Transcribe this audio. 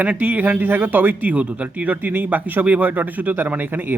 এখানে টি, এখানে টি থাকলে তবেই টি হতো। তাহলে টি ডট টি নেই, বাকি সবই এফ হয় ডটের সূত্র, তার মানে এখানে এ।